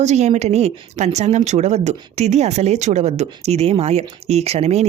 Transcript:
ఏమిటని పంచాంగం చూడవద్దు, తిథి అసలే చూడవద్దు. ఇదే మాయ. ఈ క్షణమే.